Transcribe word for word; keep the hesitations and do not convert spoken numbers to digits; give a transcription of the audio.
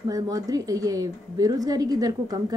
मौद्रिक ये बेरोजगारी की दर को कम।